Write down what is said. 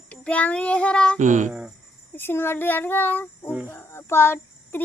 Grand చేశారా? Cinema theatre part 3.